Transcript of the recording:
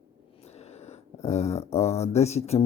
А 10 камінців.